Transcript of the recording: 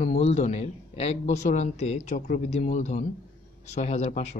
মূলধনের এক বছরান্তে চক্রবৃদ্ধি মূলধন ৬,৫০০।